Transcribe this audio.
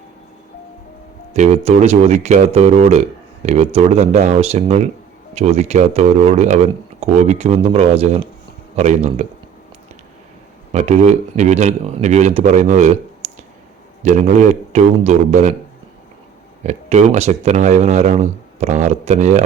ദൈവത്തോട് ചോദിക്കാത്തവരോട്, ദൈവത്തോട് തന്റെ ആവശ്യങ്ങൾ ചോദിക്കാത്തവരോട് അവൻ കോപിക്കുമെന്നും പ്രവാചകൻ പറയുന്നുണ്ട്. മറ്റൊരു നിവേദനത്തിൽ പറയുന്നത്, ജനങ്ങളിൽ ഏറ്റവും ദുർബലൻ, ഏറ്റവും അശക്തനായവൻ ആരാണ്? പ്രാർത്ഥനയെ.